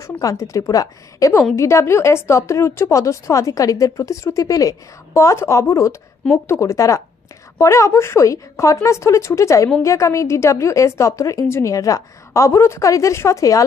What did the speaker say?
কান্তি ত্রিপুরা এবং ডিডব্লিউএস দপ্তরের উচ্চ পদস্থ আধিকারিকদের প্রতিশ্রুতি পেলে পথ অবরোধ মুক্ত করে তারা। পরে অবশ্যই ঘটনাস্থলে ছুটে যায় মুঙ্গিয়াকামী ডিডব্লিউএস দপ্তরের ইঞ্জিনিয়াররা। অবরোধকারীদের সাথে।